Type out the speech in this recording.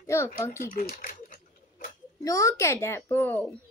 You're a funky dude. Look at that, bro.